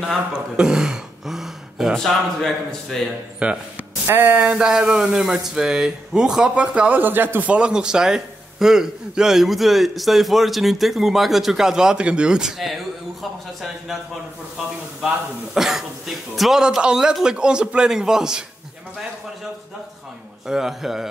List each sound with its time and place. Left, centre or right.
0.0 s speech: centre
3.4 s a man's voice: centre
4.1 s a sound: right
4.4 s a man's voice: centre
7.0 s a man's voice: right; by 12.8 s centre
15.5 s a man's voice: centre
20.4 s a man's voice: centre